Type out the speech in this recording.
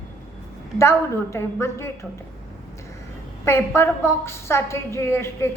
Down होते, मंदीत होते. Paper बॉक्ससाठी GST.